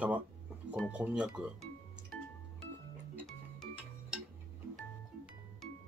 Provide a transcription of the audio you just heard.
このこんにゃく。